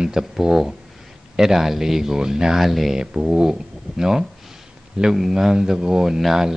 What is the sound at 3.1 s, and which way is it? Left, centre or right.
Speech, centre.